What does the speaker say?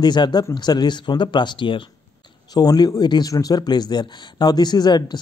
These are the salaries from the past year. So only 18 students were placed there. Now this is a